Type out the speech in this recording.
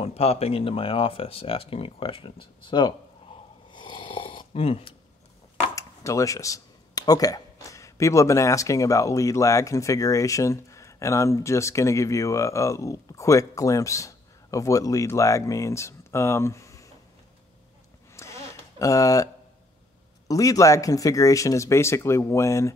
Popping into my office asking me questions. So, delicious. Okay, people have been asking about lead lag configuration, and I'm just going to give you a quick glimpse of what lead lag means. Lead lag configuration is basically when